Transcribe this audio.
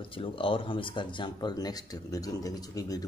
बच्चे लोग, और हम इसका example next video में देखें, चूँकि वीडियो।